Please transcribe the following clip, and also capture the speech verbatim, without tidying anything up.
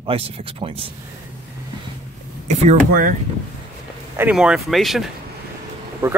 Isofix points. If you require any more information regarding